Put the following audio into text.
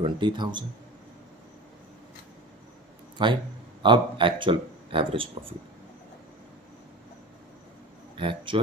20,000। Fine. अब actual average profit, actual।